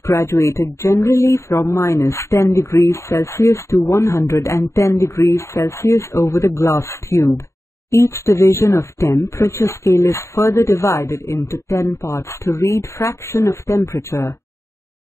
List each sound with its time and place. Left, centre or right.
0.0 s speech: left